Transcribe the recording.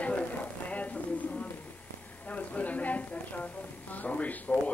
I had some this morning. That was good, I like that chocolate. Somebody stole.